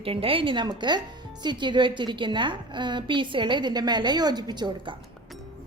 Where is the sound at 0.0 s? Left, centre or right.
Right.